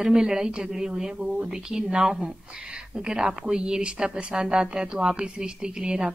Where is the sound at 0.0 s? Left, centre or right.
Centre.